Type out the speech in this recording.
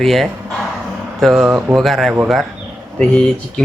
आहे, तर वगार आहे वगार. तर हे याची.